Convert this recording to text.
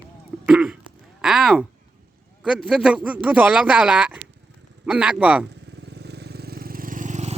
อ้าว คือถอดรองเท้าละ มันหนักบ่